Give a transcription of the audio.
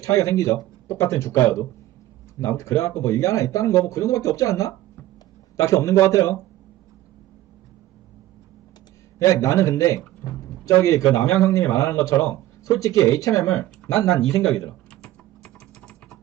차이가 생기죠. 똑같은 주가여도. 아무튼 그래갖고 뭐 이게 하나 있다는 거 뭐 그 정도밖에 없지 않나? 딱히 없는 것 같아요. 그냥 나는 근데 저기 그 남양 형님이 말하는 것처럼 솔직히 HMM을 난 이 생각이 들어.